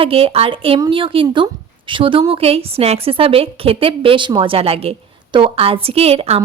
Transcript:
লাগে, আর এমনিও কিন্তু শুধু মুখেই স্ন্যাক্স হিসাবে খেতে বেশ মজা লাগে। তো আজকের।